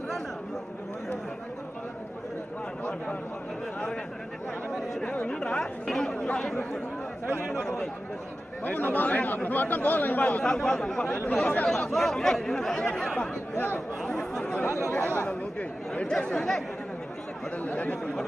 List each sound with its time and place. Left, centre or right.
2.8 s a sound: left
5.0 s chatter: centre
8.6 s speech: left
10.4 s speech: centre
11.9 s speech: centre
14.0 s chatter: centre
14.7 s speech: left
15.9 s speech: centre
17.6 s speech: left